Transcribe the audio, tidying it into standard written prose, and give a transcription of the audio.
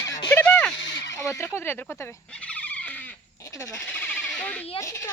ಈ ಕಡೆ ಬಾ. ಅವು ಹತ್ರಕ್ಕೆ ಹೋದ್ರೆ ಎದ್ರಕೋತವೆ. ಈ ಕಡೆ ಬಾ. ನೋಡಿ.